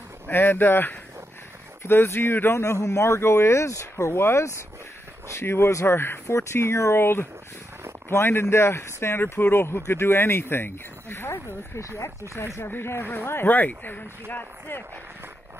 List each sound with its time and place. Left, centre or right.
0.3 s speech: left
2.6 s speech: left
12.5 s speech: left